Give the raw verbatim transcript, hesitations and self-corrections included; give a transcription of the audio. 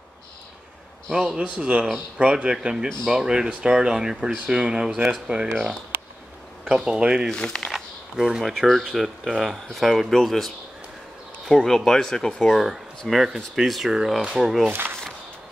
Well, this is a project I'm getting about ready to start on here pretty soon. I was asked by uh, a couple of ladies that go to my church that uh, if I would build this four-wheel bicycle for her. It's American Speedster uh, four-wheel.